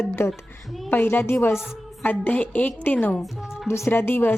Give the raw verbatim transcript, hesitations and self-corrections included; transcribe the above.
पद्धत. पहिला दिवस अध्याय एक ते नऊ, दुसरा दिवस.